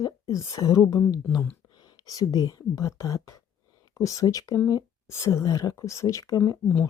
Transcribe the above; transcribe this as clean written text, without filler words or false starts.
З грубим дном. Сюди батат кусочками, селера кусочками.